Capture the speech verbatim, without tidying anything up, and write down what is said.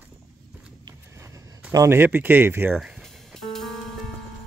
Found the hippie cave here.